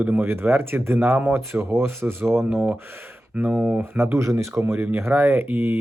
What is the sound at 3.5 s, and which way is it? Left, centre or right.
Speech, centre.